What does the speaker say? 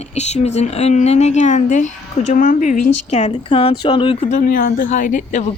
İşimizin önüne ne geldi? Kocaman bir vinç geldi. Kaan şu an uykudan uyandı. Hayretle bakıyor.